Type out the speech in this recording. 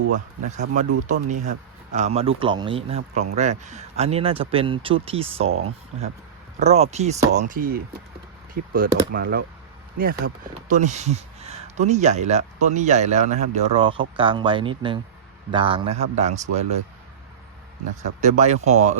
นะครับ มาดูต้นนี้ครับมาดูกล่องนี้นะครับ กล่องแรก อันนี้น่าจะเป็นชุดที่2นะครับ รอบที่2ที่เปิดออกมาแล้ว เนี่ยครับตัวนี้ใหญ่แล้วต้นนี้ใหญ่แล้วนะครับ เดี๋ยวรอเขากลางใบนิดนึงด่างนะครับ ด่างสวยเลย นะครับ แต่ใบห่อ